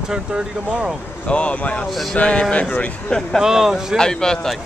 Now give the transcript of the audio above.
Turn 30 tomorrow. Oh, mate, I turned 30 in February. Oh, shit. Happy birthday.